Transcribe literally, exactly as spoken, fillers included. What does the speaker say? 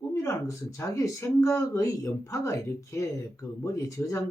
꿈이라는 것은 자기의 생각의 연파가 이렇게 그 머리에 저장.